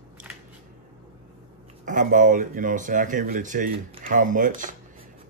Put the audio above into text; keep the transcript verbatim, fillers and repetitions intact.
Eyeball it, you know what I'm saying? I can't really tell you how much.